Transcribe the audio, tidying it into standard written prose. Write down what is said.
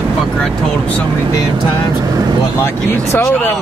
Fucker, I told him so many damn times. Wasn't like he was in You told him.